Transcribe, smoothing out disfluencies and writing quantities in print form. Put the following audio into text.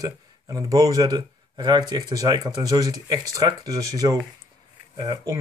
En aan de bovenzijde raakt hij echt de zijkant. En zo zit hij echt strak. Dus als je zo om